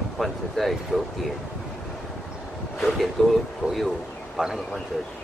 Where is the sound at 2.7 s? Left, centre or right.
Centre.